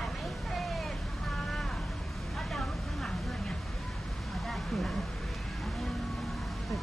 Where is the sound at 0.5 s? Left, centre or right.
Centre.